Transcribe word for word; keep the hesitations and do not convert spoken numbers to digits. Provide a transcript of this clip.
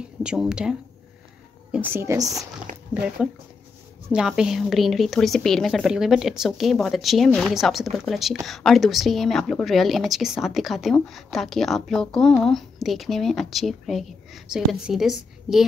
Zoomed है, you can see this beautiful. यहाँ पे ग्रीनरी थोड़ी सी पेड़ में गड़बड़ी हो गई, but it's okay, बहुत अच्छी है मेरे हिसाब से तो बिल्कुल अच्छी। और दूसरी ये मैं आप लोगों को रियल इमेज के साथ दिखाती हूँ ताकि आप लोगों को देखने में अच्छी रहेगी। So you can see this, ये।